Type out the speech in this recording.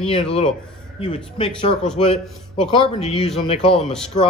You know, the little, you would make circles with it. Well, carpenters use them, they call them a scrod.